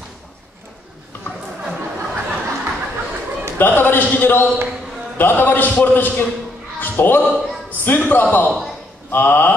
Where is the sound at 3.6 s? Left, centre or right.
Left.